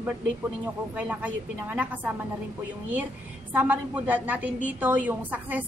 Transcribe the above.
Birthday po ninyo kung kailan kayo pinanganak, kasama na rin po yung year. Sama rin po natin dito yung success.